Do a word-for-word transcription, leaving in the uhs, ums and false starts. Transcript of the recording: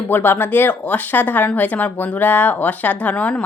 বলবো আপনাদের, অসাধারণ হয়েছে আমার বন্ধুরা, অসাধারণ।